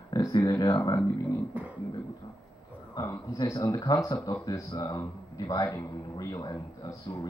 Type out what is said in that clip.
30 دقیقه اول می‌بینیم. اینو بگو تا. He says on the concept of this dividing in real and surreal.